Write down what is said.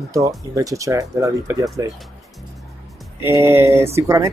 Invece c'è della vita di atleta? E sicuramente.